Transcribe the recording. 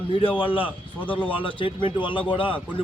Media వాళ్ళ సోదరుల వాళ్ళ స్టేట్మెంట్ వల్ల కూడా కొన్ని.